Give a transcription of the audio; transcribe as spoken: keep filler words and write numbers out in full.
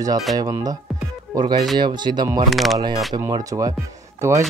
जाता है बंदा। और गाइस ये अब सीधा मरने वाला है, यहाँ पे मर चुका है। तो गाइस।